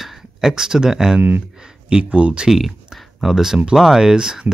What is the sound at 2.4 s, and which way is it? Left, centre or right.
Speech, centre.